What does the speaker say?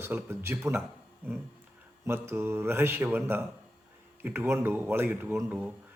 ಸ್ವಲ್ಪ ಜಿಪುಣ ಮತ್ತು ರಹಸ್ಯವನ್ನು ಇಟ್ಕೊಂಡು, ಒಳಗಿಟ್ಕೊಂಡು.